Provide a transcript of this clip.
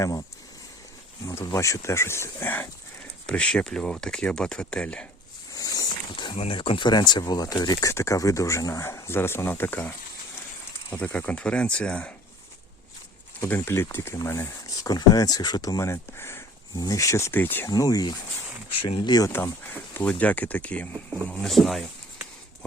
Ну, тут бачу, теж ось прищеплював такий абат Ветель. От у мене конференція була той рік така видовжена. Зараз вона така. Отака конференція. Один плід тільки в мене з конференції, що то в мене не щастить. Ну і шинлі отам, плодяки такі, ну не знаю.